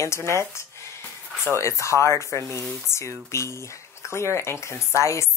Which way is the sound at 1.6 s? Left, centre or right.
Left.